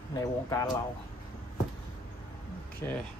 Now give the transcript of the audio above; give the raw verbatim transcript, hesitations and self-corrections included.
ในวงการเรา โอเค